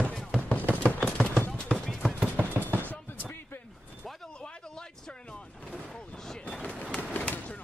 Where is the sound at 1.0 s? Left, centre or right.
Centre.